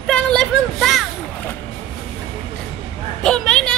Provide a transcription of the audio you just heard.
Tá no level down. Também.